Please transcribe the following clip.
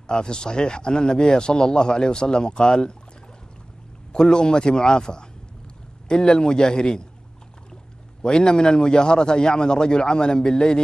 في الصحيح أن النبي صلى الله عليه وسلم قال: كل أمتي معافى إلا المجاهرين، وإن من المجاهرة أن يعمل الرجل عملا بالليل.